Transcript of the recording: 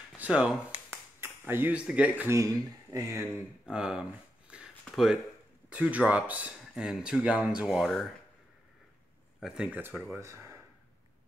So I used the Get Clean and put 2 drops and 2 gallons of water. I think that's what it was.